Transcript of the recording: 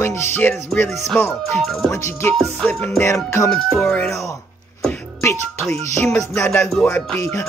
And your shit is really small. And once you get to slipping, then I'm coming for it all. Bitch, please, you must not know who I be.